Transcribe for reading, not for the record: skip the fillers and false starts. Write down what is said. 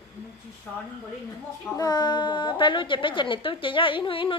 Nó peb lub ces peb cov niam tub ces nyob ib hnub ib hnub.